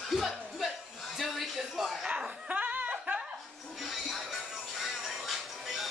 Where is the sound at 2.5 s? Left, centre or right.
Right.